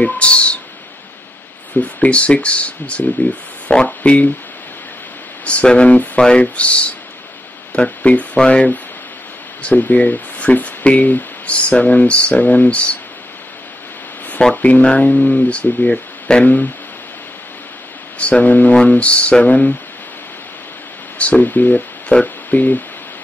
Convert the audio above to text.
It's 56, this will be 40, 7 fives, 35, this will be a 50, 7 sevens, 49, this will be a 10, 7 1 7, this will be a 30.